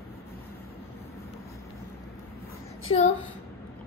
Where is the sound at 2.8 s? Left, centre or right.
Centre.